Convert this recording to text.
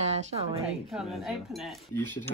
Shall we? Okay, come on then, open it. You should.